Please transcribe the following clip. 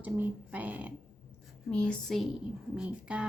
จะมี 8 มี 4 มี